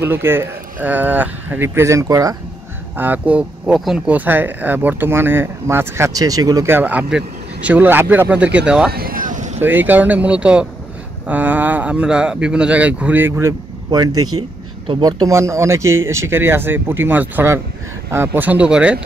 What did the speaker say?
গুলোকে রিপ্রেজেন্ট করা, কখন কোথায় বর্তমানে মাছ খাচ্ছে সেগুলোর আপডেট আপনাদেরকে দেওয়া। তো এই কারণে মূলত আমরা বিভিন্ন জায়গায় ঘুরে ঘুরে পয়েন্ট দেখি। তো বর্তমান অনেকেই শিকারী আছে পুঁটি মাছ ধরার পছন্দ করে।